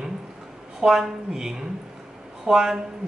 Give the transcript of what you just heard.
欢迎，欢。